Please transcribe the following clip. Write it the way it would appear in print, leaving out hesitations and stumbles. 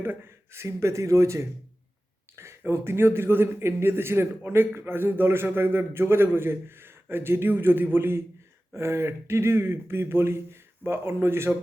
একটা সিম্প্যাথি রয়েছে এবং তিনিও দীর্ঘদিন এনডিএতে ছিলেন। অনেক রাজনৈতিক দলের সঙ্গে তার কিন্তু যোগাযোগ রয়েছে। জেডিইউ যদি বলি, টিডিপি বলি বা অন্য যেসব।